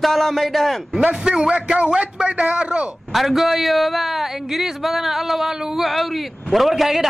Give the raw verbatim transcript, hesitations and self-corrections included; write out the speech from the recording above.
Taalaa may dhaheen. Nothing we can wait bay dhaheen arro. Argooyooba Ingiriis badana, Allow aan lagugu cawriyin. Warwarkaaga.